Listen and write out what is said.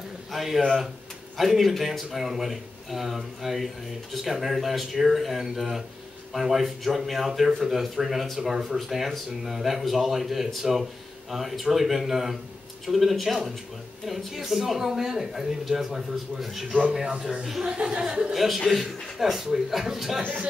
I didn't even dance at my own wedding. I just got married last year, and my wife drugged me out there for the 3 minutes of our first dance, and that was all I did. So it's really been a challenge, but you know, it's been He is so fun. romantic. I didn't even dance my first wedding. She drugged me out there. Yeah, she did. That's sweet.